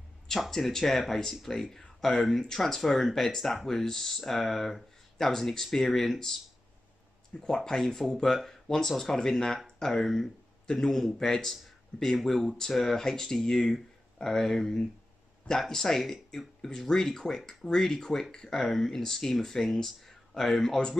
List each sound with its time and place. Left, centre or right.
0.5 s speech: centre
7.3 s speech: centre
12.4 s speech: centre